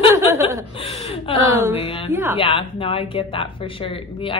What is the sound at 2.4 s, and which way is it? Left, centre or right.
Speech, centre.